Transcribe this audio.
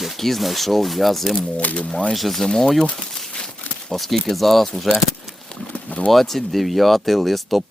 Які знайшов я зимою, майже зимою, оскільки зараз вже 29 листопада.